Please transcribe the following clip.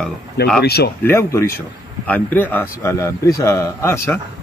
Le autorizó. Le autorizó a la empresa ASA.